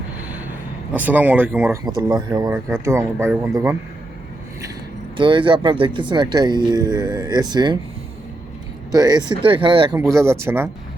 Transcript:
আসসালামু আলাইকুম রহমতুল্লাহ বারাকাতু আমার ভাই বন্ধুগণ। তো এই যে আপনারা দেখতেছেন একটা এসি, তো এসি তো এখানে এখন বোঝা যাচ্ছে না।